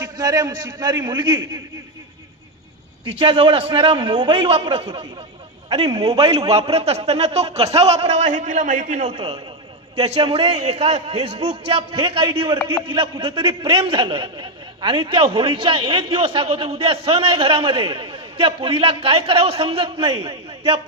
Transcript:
शिकणारी मुलगी तिच्याजवळ असणारा मोबाईल वापरत होती आणि मोबाईल वापरत असताना तो कसा वापरावा हे तिला माहिती नव्हतं. त्याच्यामुळे एका फेसबुकच्या फेक आयडी वरती तिला कुठेतरी प्रेम झालं आणि त्या होळीच्या एक दिवस अगोदर, उद्या सण आहे घरामध्ये, त्या पोरीला काय करावं समजत नाही. त्या.